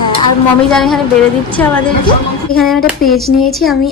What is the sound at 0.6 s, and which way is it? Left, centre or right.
Speech, centre.